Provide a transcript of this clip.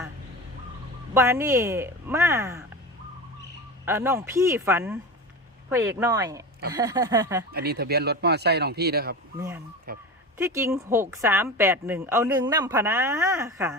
บานี่มาน้องพี่ฝันพระเอกน้อย อันนี้ทะเบียนรถมอไซค์น้องพี่นะครับ เมียน ครับ ที่จริง6381เอาหนึ่งน้ำพนาค่ะ